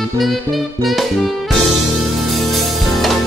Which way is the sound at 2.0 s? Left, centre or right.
Centre.